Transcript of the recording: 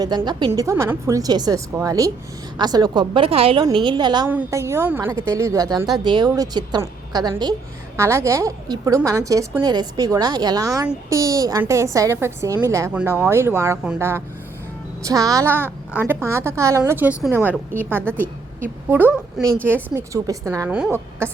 విధంగా పిండితో మనం ఫుల్ చేసేసుకోవాలి. అసలు కొబ్బరికాయలో నీళ్ళు ఎలా ఉంటాయో మనకు తెలియదు, అదంతా దేవుడి చిత్రం కదండి. అలాగే ఇప్పుడు మనం చేసుకునే రెసిపీ కూడా ఎలాంటి అంటే సైడ్ ఎఫెక్ట్స్ ఏమీ లేకుండా, ఆయిల్ వాడకుండా, చాలా అంటే పాతకాలంలో చేసుకునేవారు ఈ పద్ధతి. ఇప్పుడు నేను చేసి మీకు చూపిస్తున్నాను. ఒక్కసారి.